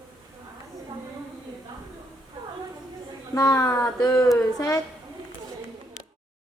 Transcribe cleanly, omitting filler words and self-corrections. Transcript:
하나, 둘, 셋.